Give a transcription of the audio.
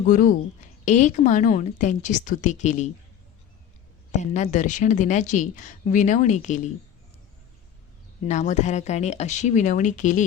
गुरु एक मानून त्यांची स्तुती केली. त्यांना दर्शन देण्याची विनवणी केली. नामधारकाने अशी विनवणी केली.